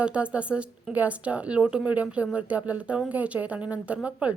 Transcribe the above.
तसंच गॅसच्या low to medium फ्लेमवरती आपल्याला तळून घ्यायचे आहेत आणि नंतर मग पलट.